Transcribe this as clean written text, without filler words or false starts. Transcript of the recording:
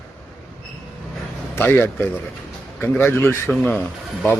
ತಾಯಿ ಆಗ್ತಾ ಇದ್ದಾರೆ. ಕಂಗ್ರ್ಯಾಚುಲೇಷನ್ ಬಾಬಾ.